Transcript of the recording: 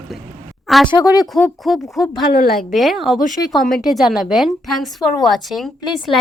আশা করি খুব খুব খুব ভালো লাগবে। অবশ্যই কমেন্টে জানাবেন। Thanks for watching. Please.